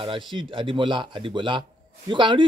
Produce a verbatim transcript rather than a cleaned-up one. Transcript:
Rasheed Ademola Adegbola. You can reach.